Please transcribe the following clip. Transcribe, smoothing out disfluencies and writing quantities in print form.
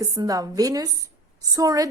Arkasından Venüs, sonra